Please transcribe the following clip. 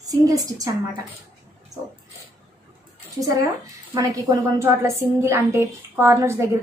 Single stitch అనమాట. So చూసారు కదా, మనకి కొన్ని కొన్ని చోట్ల సింగిల్ అంటే కార్నర్స్ దగ్గర.